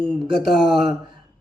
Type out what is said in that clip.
గత.